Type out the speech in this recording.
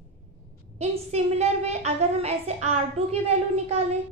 In similar way अगर हम ऐसे R2 की वैल्यू निकालें।